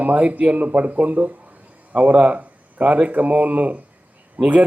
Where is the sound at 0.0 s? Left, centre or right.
Right.